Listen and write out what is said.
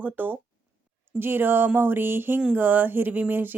होतो. जिरं, मोहरी, हिंग, हिरवी मिरची.